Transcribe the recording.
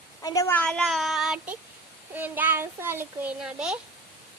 അതിന്റെ വാലാട്ടി ഡാൻസ് കളിക്കുന്നത്.